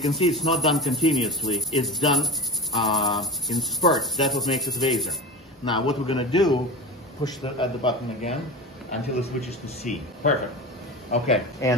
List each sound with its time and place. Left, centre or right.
0.1 s speech: centre
5.7 s a man's voice: centre